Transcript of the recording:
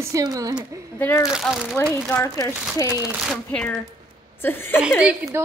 Similar. They're a way darker shade compared to I think.